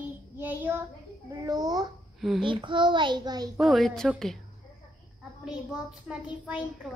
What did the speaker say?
Yellow, blue એ ખોવાઈ ગઈ. Oh, it's okay. આપણી બોક્સમાંથી ફાઇન્ડ.